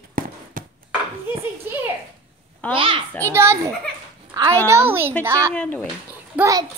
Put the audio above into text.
He doesn't care. Awesome. Yeah, he doesn't. I know he's not. Put your hand away. But.